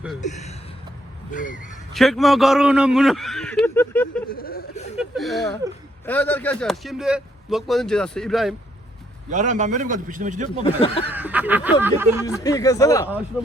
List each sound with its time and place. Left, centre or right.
0.2 s speech: left
1.9 s speech: centre
4.3 s speech: left
4.9 s speech: centre
9.3 s a man's voice: right
10.6 s speech: centre
11.1 s speech: centre
12.4 s speech: centre